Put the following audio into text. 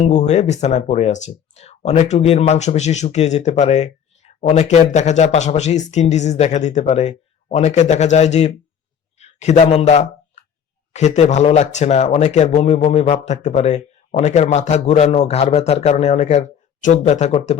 পঙ্গু হয়ে বিছানায় পড়ে আছে। অনেক রোগীর মাংসপেশি শুকিয়ে যেতে পারে, অনেকের দেখা যায় পাশাপাশি স্কিন ডিজিজ দেখা দিতে পারে, অনেকের দেখা যায় যে খিদামন্দা, খেতে ভালো লাগছে না, অনেকের বমি বমি ভাব থাকতে পারে, অনেকের মাথা ঘুরানো, ঘাড় ব্যথার কারণে অনেকের চোখ ব্যথা করতে।